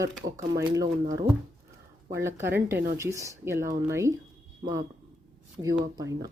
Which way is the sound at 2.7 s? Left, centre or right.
Right.